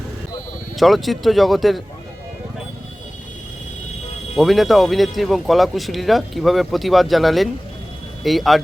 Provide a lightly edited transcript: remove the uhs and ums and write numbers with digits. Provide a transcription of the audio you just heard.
চলচ্চিত্র জগতের অভিনেতা, অভিনেত্রী এবং কলাকুশলীরা কীভাবে প্রতিবাদ জানালেন এই।